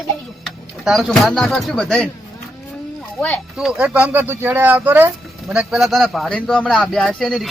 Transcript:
તારે શું માર નાખવા શું બધાય? ઓય. તું એક કામ કર, તું ચેડે આવતો રે. મને પેલા તને ભાડીને તો હમણાં આ બ્યાસી ની.